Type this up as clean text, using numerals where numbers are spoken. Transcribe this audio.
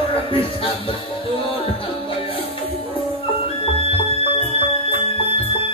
Bisa betul hamba ya.